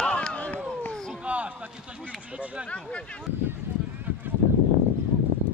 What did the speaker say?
Łukasz, takie coś musisz przerzucić ręką.